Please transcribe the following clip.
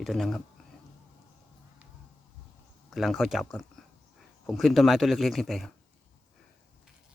อยู่ต้นนั้นครับ กำลังเข้าจับครับ ผมขึ้นต้นไม้ต้นเล็กๆนี่ไปครับ